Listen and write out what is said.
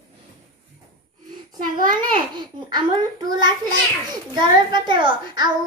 ସାଙ୍ଗମାନେ, ଆମର 2 ଲାଖ ଲାଇକ୍ ଜରୁର ପଠେଇବ ଆଉ।